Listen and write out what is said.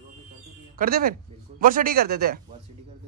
कर दे फिर वर्सिटी कर देते हैं।